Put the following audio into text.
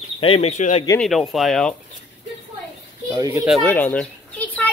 Hey, make sure that guinea don't fly out. Good point. Oh, you get that lid on there. He tried.